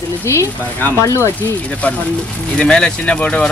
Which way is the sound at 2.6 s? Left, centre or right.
Centre.